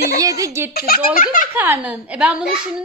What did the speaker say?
Yedi gitti. Doydu mu karnın? E ben bunu şimdi